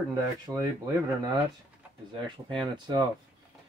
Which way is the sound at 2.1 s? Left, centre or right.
Centre.